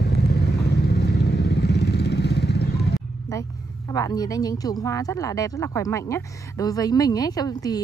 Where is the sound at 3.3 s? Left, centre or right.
Centre.